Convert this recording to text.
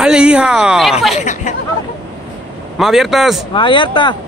¡Dale, hija! Más abiertas. Más abiertas.